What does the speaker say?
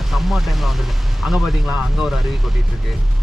Summer டைமில் வந்துருக்கு. அங்கே பார்த்தீங்களா, அங்கே ஒரு அருவி கொட்டிகிட்டு இருக்கு.